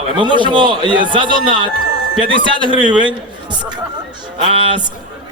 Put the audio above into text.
Ми можемо за донат 50 гривень.